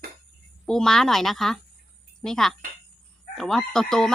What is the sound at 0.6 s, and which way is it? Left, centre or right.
A woman's voice, centre.